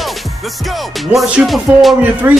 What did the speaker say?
Let's go. Once you perform your 3